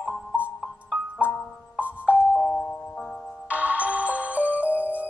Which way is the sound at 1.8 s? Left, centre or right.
Right.